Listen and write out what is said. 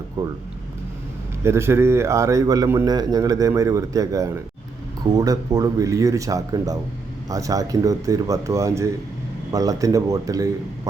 നടക്കുകയുള്ളൂ. ഏകദേശം ഒരു 6-7 കൊല്ലം മുന്നേ ഞങ്ങൾ ഇതേമാതിരി വൃത്തിയാക്കുകയാണ്. കൂടെ എപ്പോഴും വലിയൊരു ചാക്കുണ്ടാവും. ആ ചാക്കിന്റെ അകത്ത് ഒരു 10-15 വെള്ളത്തിന്റെ ബോട്ടിൽ.